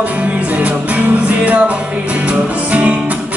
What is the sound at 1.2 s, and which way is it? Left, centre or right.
Music, right.